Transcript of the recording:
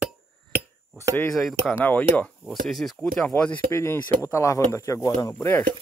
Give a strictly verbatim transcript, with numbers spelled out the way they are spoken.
Vocês aí do canal aí, ó, vocês escutem a voz da experiência. Eu vou estar lavando aqui agora no brejo.